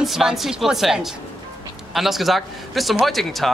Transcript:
20%. Anders gesagt, bis zum heutigen Tag.